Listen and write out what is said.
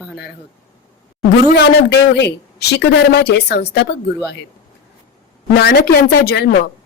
पाहणार आहोत. गुरु नानक देव हे शीख धर्माचे संस्थापक गुरु आहेत. नानक यांचा जन्म.